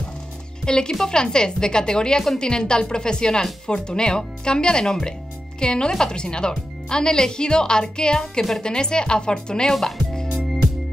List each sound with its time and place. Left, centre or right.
0.7 s a woman's voice: centre
9.8 s music: centre